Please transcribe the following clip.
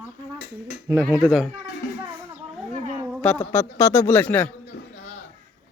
না হুঁতে যাও, পাতা পাতা বুলাস না।